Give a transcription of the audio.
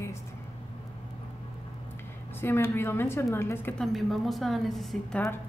Se me olvidó mencionarles que también vamos a necesitar.